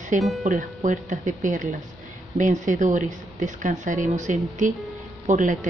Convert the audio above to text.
Por las puertas de perlas, vencedores, descansaremos en ti por la eternidad.